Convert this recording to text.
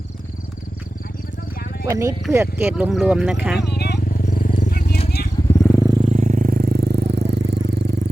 วันนี้เผือกเกรดรวมๆนะคะ